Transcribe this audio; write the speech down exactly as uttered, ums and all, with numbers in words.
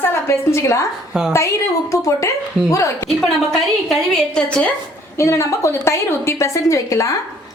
மசாலா பிசைஞ்சுக்கலாம். தயிர் உப்பு போட்டு ஊற வைக்க. இப்போ நம்ம கறி கழுவி எடுத்தாச்சு. இதுல நம்ம கொஞ்சம் தயிர் ஊற்றி பிசைஞ்சு வைக்கலாம்.